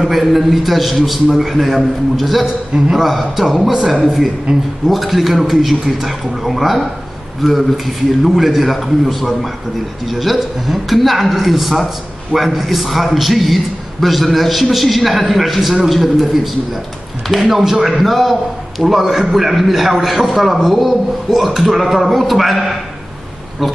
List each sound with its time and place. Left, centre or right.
0.0 s a man's voice: centre
2.4 s a man's voice: centre
3.0 s a man's voice: centre
4.5 s speech: right
4.8 s a man's voice: centre
17.3 s a man's voice: centre